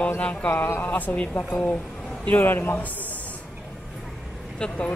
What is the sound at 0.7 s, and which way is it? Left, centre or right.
A man's voice, left.